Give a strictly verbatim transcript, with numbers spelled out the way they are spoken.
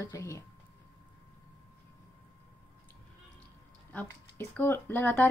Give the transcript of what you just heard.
चाहिए। अब इसको लगातार।